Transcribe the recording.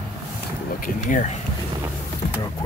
Take a look in here real quick.